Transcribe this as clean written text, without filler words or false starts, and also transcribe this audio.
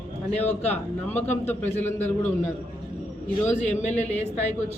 అనే ఒక నమ్మకంతో ప్రజలందరూ కూడా ఉన్నారు. ఈరోజు ఎమ్మెల్యేలు ఏ స్థాయికి వచ్చి